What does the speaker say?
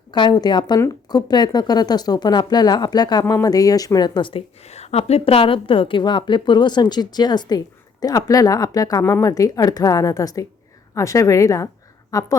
काय होते, आपण खूप प्रयत्न करत असतो पण आपल्याला आपल्या कामामध्ये यश मिळत नसते. आपले प्रारब्ध किंवा आपले पूर्वसंचित जे असते ते आपल्याला आपल्या कामामध्ये अडथळा आणत असते. अशा वेळेला आपण.